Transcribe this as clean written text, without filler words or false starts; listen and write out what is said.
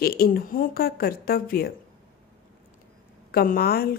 कि इन्हों का कर्तव्य कमाल।